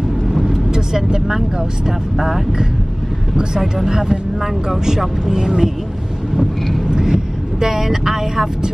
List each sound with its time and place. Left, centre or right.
0.3 s speech: centre
6.9 s vehicle: right
7.6 s speech: centre